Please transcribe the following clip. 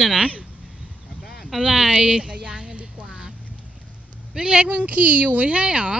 นะ อะไร จักรยานกันดีกว่า เล็กๆมึงขี่อยู่ไม่ใช่เหรอ?